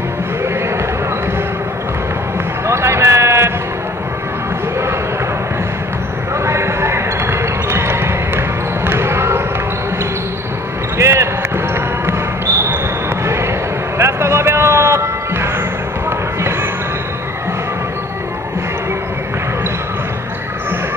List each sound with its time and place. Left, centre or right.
2.6 s a sound: right
6.4 s basketball bounce: right
11.0 s basketball bounce: right
13.9 s music: right